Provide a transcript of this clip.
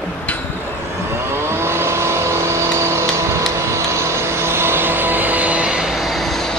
(no speech)